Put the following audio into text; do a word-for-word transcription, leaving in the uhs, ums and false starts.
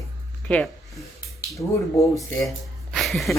ઠેક. ધૂળ બહુ છે.